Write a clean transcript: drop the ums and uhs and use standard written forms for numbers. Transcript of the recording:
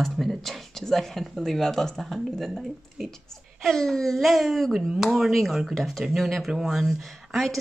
Last minute changes. I can't believe I lost 109 pages. Hello, good morning or good afternoon, everyone. I